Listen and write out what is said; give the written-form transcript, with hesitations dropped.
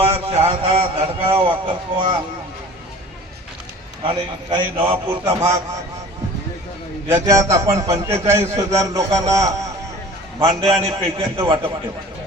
शहादा, धडगाव, अक्कलकुवा आणि काही नवापूरचा भाग, याच्यात आपण 45,000 लोकांना भांडे आणि पेट्यांचं वाटप केलं.